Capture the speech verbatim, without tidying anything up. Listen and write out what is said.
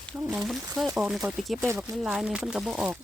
ลางหม่องเพิ่นเคยออกนี่ข้อยไปเก็บได้บักหลายๆนี่เพิ่นก็บ่ออก